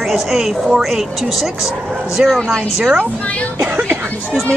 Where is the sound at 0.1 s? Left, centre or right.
Centre.